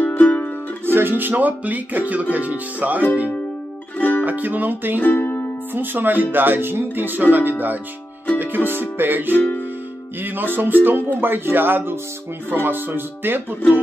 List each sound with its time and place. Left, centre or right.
0.0 s music: left
0.9 s music: right
4.2 s music: right
5.0 s music: left
5.7 s speech: right
9.3 s music: left
10.2 s speech: right